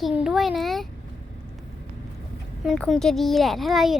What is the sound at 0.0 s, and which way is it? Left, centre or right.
Speech, centre.